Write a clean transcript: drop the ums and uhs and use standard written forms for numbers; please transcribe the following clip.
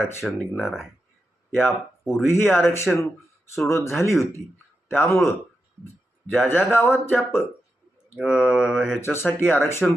आरक्षण निघणार आहे. यापूर्वीही आरक्षण सोडत झाली होती. त्यामुळं ज्या ज्या गावात ज्या ह्याच्यासाठी आरक्षण.